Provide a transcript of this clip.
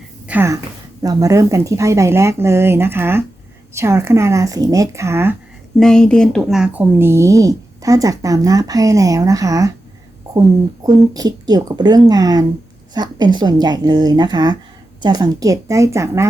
ค่ะ เรามาเริ่มกันที่ไพ่ใบแรกเลยนะคะ ชาวลัคนาราศีเมษคะในเดือนตุลาคมนี้ ถ้าจากตามหน้าไพ่แล้วนะคะ คุณคิดเกี่ยวกับเรื่องงานซะเป็นส่วนใหญ่เลยนะคะ จะสังเกตได้จากหน้า